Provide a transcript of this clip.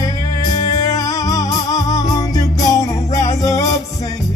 You're gonna rise up singing.